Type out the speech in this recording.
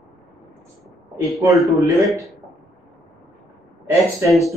equal to limit x tends to